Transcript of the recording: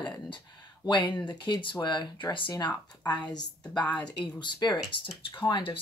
When the kids were dressing up as the bad evil spirits to kind of